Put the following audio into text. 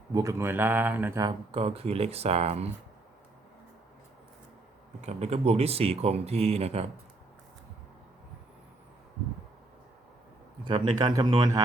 บวกหลักหน่วยล่างนะครับ ก็คือเลข3นะครับแล้วก็บวกด้วย4คงที่นะครับ ในการคำนวณหา